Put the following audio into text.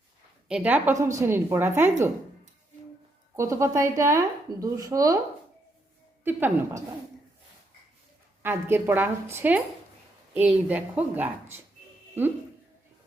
এটা প্রথম শ্রেণীর পড়া, তাই তো? কত পাতা এটা? 253 পাতা। আজকের পড়া হচ্ছে এই দেখো গাছ। হুম।